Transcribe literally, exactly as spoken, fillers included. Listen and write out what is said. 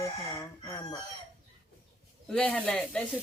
พี่น้องงามบ่ เอื้อยหั่นแหละได้ชุด.